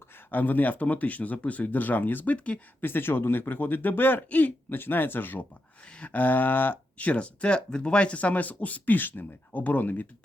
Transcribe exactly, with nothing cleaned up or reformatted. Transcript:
А вони автоматично записують державні збитки, після чого до них приходить Д Б Р і починається жопа. Е, ще раз, це відбувається саме з успішними оборонними.